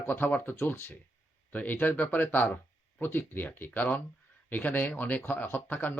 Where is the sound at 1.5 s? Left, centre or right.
Left.